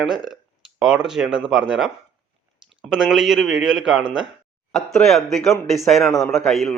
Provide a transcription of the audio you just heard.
Order ചെയ്യേണ്ടതെന്ന് പറഞ്ഞുതരാം. അപ്പോൾ നിങ്ങൾ ഈ ഒരു വീഡിയോയിൽ കാണുന്ന അത്രയധികം ഡിസൈനാണ് നമ്മുടെ കയ്യിലുള്ളത്.